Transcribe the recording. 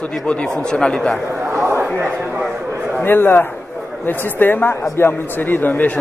Tipo di funzionalità. Nel sistema abbiamo inserito invece